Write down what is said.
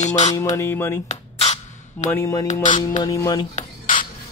Money, money, money. Money, money, money, money, money.